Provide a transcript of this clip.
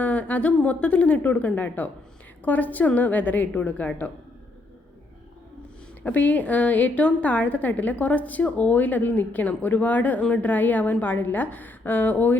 അതും മൊത്തത്തിലൊന്നും ഇട്ട് കൊടുക്കണ്ട കേട്ടോ, കുറച്ചൊന്ന് വെതറി ഇട്ട് കൊടുക്കുക കേട്ടോ. അപ്പോൾ ഈ ഏറ്റവും താഴത്തെ തട്ടിൽ കുറച്ച് ഓയിൽ അതിൽ നിൽക്കണം, ഒരുപാട് അങ്ങ് ഡ്രൈ ആവാൻ പാടില്ല. ഓയിൽ.